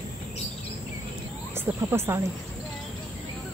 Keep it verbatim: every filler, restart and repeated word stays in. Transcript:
It's the purple starling.